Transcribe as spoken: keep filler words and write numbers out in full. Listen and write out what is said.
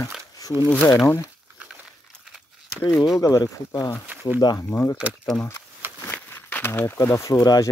Chuva no verão, né? Creio eu, galera, que foi pra flor das mangas, que aqui tá na, na época da floragem.